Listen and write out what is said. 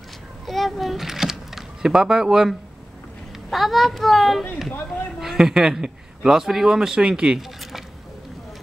Hallo. Sê bye bye oom. Bye bye oom. Blaas vir die oom 'n soentjie.